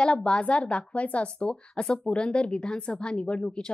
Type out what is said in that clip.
त्याला बाजार दाखवायचा असतो, असं पुरंदर विधानसभा निवडणुकीच्या.